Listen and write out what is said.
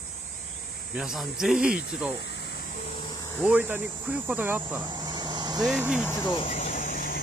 皆さんぜひ一度大分に来ることがあったら、ぜひ一度。